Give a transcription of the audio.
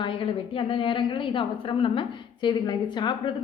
காய்களை வெட்டி அந்த நேரங்களில் இது அவசரமாக நம்ம செய்துக்கலாம். இது சாப்பிட்றதுக்கு.